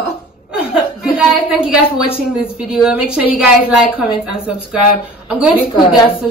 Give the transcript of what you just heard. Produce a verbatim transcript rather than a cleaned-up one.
So guys, thank you guys for watching this video. Make sure you guys like, comment, and subscribe. I'm going to put their social.